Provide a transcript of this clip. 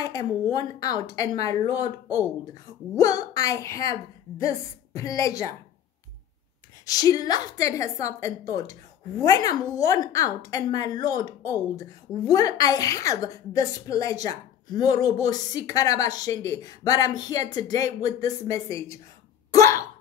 Am worn out and my Lord old, will I have this pleasure? She laughed at herself and thought, when I'm worn out and my Lord old, will I have this pleasure? But I'm here today with this message. Go!